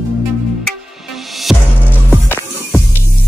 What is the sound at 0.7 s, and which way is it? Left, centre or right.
Music, centre.